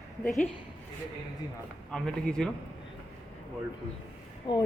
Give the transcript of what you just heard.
দেখি। এটা এলজি না, আমারটা কি ছিল? ওয়ার্লপুল। ও।